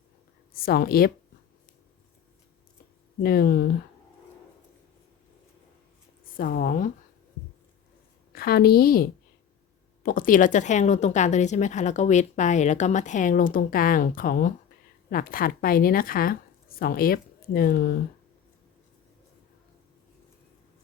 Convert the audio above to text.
2F 1 2คราวนี้ ปกติเราจะแทงลงตรงกลางตรงนี้ใช่ไหมคะ แล้วก็เวทไป แล้วก็มาแทงลงตรงกลางของ หลักถัดไปนี่นะคะ 2F 1